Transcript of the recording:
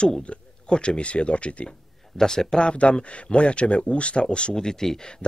Sud, ko će mi svjedočiti? Da se pravdam, moja će me usta osuditi, da